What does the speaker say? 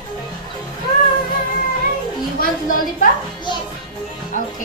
Hi! You want lollipop? Yes. Okay.